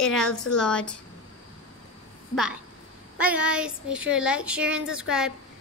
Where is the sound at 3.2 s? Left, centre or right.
Centre.